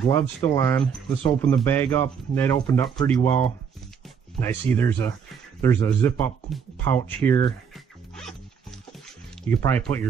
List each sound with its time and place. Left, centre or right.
0.4 s speech: centre
9.5 s speech: centre